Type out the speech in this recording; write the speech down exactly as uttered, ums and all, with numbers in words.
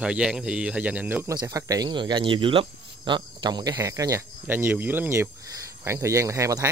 Thời gian thì thời gian nhà nước nó sẽ phát triển rồi ra nhiều dữ lắm. Đó, trồng cái hạt đó nha, ra nhiều dữ lắm nhiều. Khoảng thời gian là hai ba tháng.